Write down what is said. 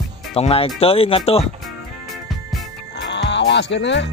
Tong naik teuing atuh. Awas kena.